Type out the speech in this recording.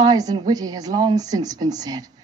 Wise and witty has long since been said.